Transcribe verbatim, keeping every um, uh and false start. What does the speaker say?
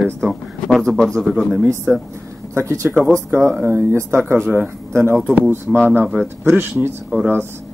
Jest to bardzo, bardzo wygodne miejsce. Taka ciekawostka jest taka, że ten autobus ma nawet prysznic oraz